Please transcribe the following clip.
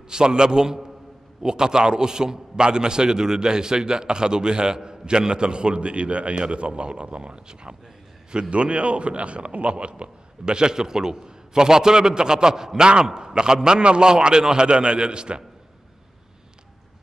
صلبهم وقطع رؤوسهم بعد ما سجدوا لله سجدة أخذوا بها جنة الخلد إلى ان يرث الله الأرض معه، سبحانه، في الدنيا وفي الآخرة. الله أكبر، بشاشة القلوب. ففاطمة بنت الخطاب، نعم لقد من الله علينا وهدانا إلى الإسلام.